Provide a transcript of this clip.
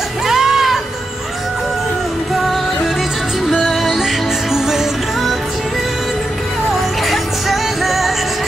법을 잊었지만 외롭지 않은 걸 괜찮아.